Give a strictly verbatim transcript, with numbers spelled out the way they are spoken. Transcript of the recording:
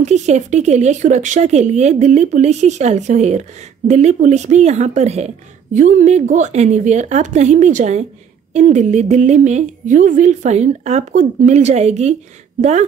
की सेफ्टी के लिए, सुरक्षा के लिए Delhi Police is also here, Delhi police भी यहाँ पर है। You may go anywhere, आप कहीं भी जाएं, इन दिल्ली, दिल्ली में, you will find, आपको मिल जाएगी, द.